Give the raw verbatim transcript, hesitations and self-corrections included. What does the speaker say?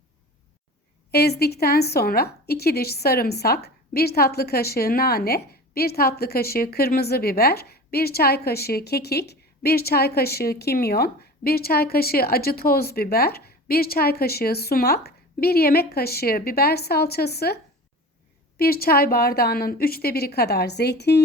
Ezdikten sonra iki diş sarımsak, bir tatlı kaşığı nane, bir tatlı kaşığı kırmızı biber, bir çay kaşığı kekik, bir çay kaşığı kimyon, bir çay kaşığı acı toz biber, bir çay kaşığı sumak, bir yemek kaşığı biber salçası, bir çay bardağının üçte biri kadar zeytinyağı.